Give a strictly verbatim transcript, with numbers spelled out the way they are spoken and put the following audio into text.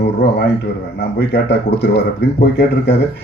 நூறுரூவா வாங்கிட்டு வருவேன், நான் போய் கேட்டால் கொடுத்துருவார் அப்படின்னு போய் கேட்டிருக்காரு.